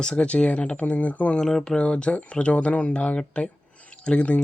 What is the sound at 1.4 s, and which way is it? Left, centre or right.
Speech, centre.